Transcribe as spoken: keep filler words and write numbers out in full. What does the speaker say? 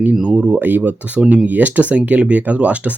ನೂರು, ಐವತ್ತು. ಸೊ ನಿಮ್ಗೆ ಎಷ್ಟು ಸಂಖ್ಯೆಯಲ್ಲಿ ಬೇಕಾದರೂ ಅಷ್ಟು.